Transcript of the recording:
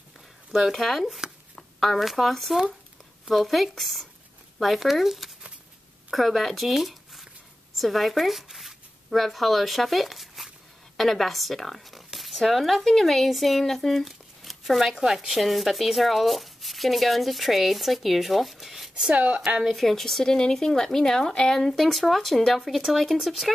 Lotad, Armor Fossil, Vulpix, Life Herb, Crobat G, Seviper, Rev Holo Shuppet, and a Bastiodon. So nothing amazing, nothing for my collection, but these are all going to go into trades like usual. So if you're interested in anything, let me know, and thanks for watching. Don't forget to like and subscribe.